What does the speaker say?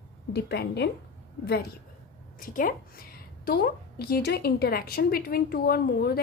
Dependent variable. ठीक है, तो ये जो interaction between two or more